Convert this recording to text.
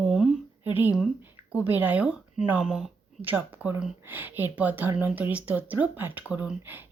ওম হ্রিম কুবেরায় নম জপ করুন। এরপর ধন্বন্তরী স্তোত্র পাঠ করুন।